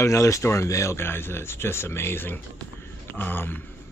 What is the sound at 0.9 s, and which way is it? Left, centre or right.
Speech, left.